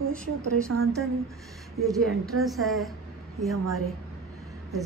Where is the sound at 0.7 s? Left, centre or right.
Right.